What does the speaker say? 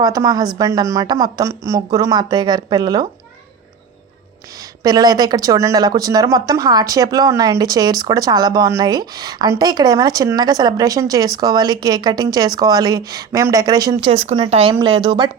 తర్వాత మా హస్బెండ్ అనమాట. మొత్తం ముగ్గురు మా అత్తయ్య గారి పిల్లలు. పిల్లలు అయితే ఇక్కడ చూడండి ఎలా కూర్చున్నారు. మొత్తం హార్ట్ షేప్లో ఉన్నాయండి. చైర్స్ కూడా చాలా బాగున్నాయి. అంటే ఇక్కడ ఏమైనా చిన్నగా సెలబ్రేషన్ చేసుకోవాలి, కేక్ కటింగ్ చేసుకోవాలి, మేము డెకరేషన్ చేసుకునే టైం లేదు. బట్.